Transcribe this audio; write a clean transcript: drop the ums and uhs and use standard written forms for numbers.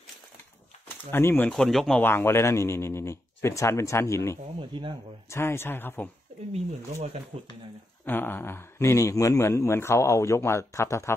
อันนี้เหมือนคนยกมาวางไว้เลยนะนี่นี่นี่นี่เป็นชั้นเป็นชั้นหินนี่ อ๋อเหมือนที่นั่งเลย ใช่ใช่ครับผม มีเหมือนร่องรอยการขุดเลยนะเนี่ย นี่เหมือนเขาเอายกมาทับทับทับ